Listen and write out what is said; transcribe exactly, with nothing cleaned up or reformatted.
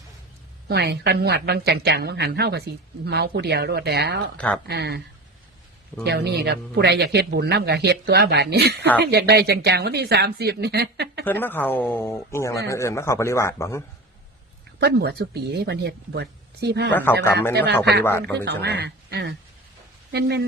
ห่วยคันงวดบางจังๆบางหันเฮาก็สิเมาผู้เดียวโลดแล้ว ครับ อ่า เดี๋ยวนี้กับผู้ใดอยากเฮ็ดบุญนำก็เฮ็ดตัวบาดนี้ ครับ อยากได้จังๆวันที่สามสิบเนี่ย เพิ่นมาเข้าอีหยังล่ะเพิ่นเอิ้นมาเข้าปริวาสบ่ฮึ เพิ่นบวชสุปีเด้เพิ่นเฮ็ดบวชซี่ผ้า มาเข้ากรรมแม่นมาเข้าปริวาส แต่ว่าพระเพิ่นคือเขามาอ่าแม่นแม่น